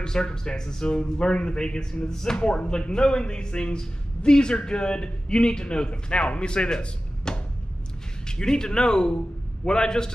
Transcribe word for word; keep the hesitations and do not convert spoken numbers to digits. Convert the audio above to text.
Circumstances. So learning the vagus, you know, this is important. Like knowing these things, these are good. You need to know them. Now, let me say this. You need to know what I just